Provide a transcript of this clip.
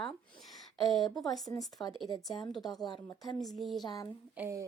Bu vasitədən istifadə edəcəm. Dodaqlarımı təmizləyirəm.